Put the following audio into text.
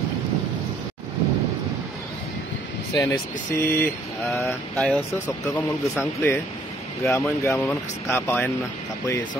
Sé NHPC tayo sé, sokké kom ngolu gísangkuye. Gíamoin gíamoman kapayen na, kapé so.